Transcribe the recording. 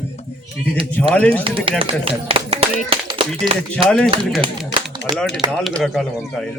It is a challenge to the crafter sir, it is a challenge to the crafter. అలాంటి నాలుగు రకాల వంకాయలు.